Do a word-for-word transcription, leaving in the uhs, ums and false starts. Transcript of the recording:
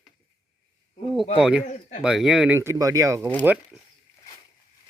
โอ้ก่อเนี่ยเบ่อยเยอะหนึ่งกินบ่เดียวก็บ่เบิด.